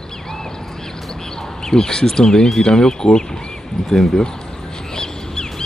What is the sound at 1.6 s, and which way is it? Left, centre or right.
Speech, left.